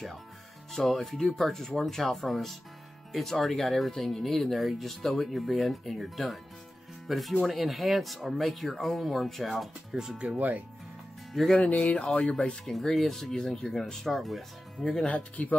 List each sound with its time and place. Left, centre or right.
0.7 s speech: centre
10.1 s speech: right
11.5 s speech: left
12.6 s speech: centre
14.9 s speech: left